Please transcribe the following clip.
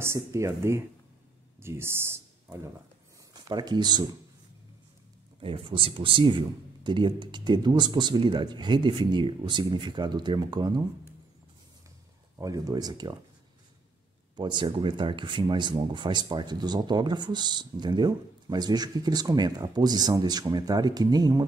CPAD diz, olha lá, para que isso fosse possível, teria que ter duas possibilidades. Redefinir o significado do termo cânon. Olha o 2 aqui, ó. Pode-se argumentar que o fim mais longo faz parte dos autógrafos, entendeu? Mas veja o que eles comentam. A posição deste comentário é que nenhuma